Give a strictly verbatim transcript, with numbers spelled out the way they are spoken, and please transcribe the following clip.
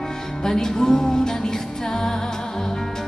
בניגון הנכתב.